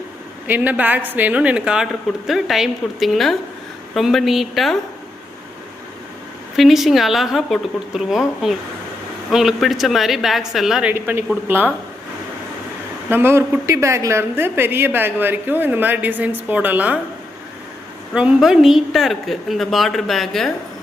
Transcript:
என்ன பேக்ஸ் வேணும்னு எனக்கு ஆர்டர் கொடுத்து டைம் கொடுத்தீங்கன்னா ரொம்ப நீட்டாக ஃபினிஷிங் அழகாக போட்டு கொடுத்துருவோம். உங்களுக்கு பிடிச்ச மாதிரி பேக்ஸ் எல்லாம் ரெடி பண்ணி கொடுக்கலாம். நம்ம ஒரு குட்டி பேக்லேருந்து பெரிய பேக் வரைக்கும் இந்த மாதிரி டிசைன்ஸ் போடலாம். ரொம்ப நீட்டாக இருக்குது இந்த பார்டர் பேக்கு.